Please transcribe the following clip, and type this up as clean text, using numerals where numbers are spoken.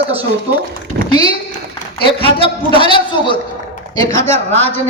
कसं होतो की एखाद्या पुढाऱ्यासोबत, एखाद्या राजने.